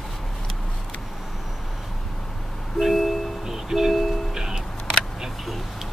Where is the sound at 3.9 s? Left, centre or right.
Centre.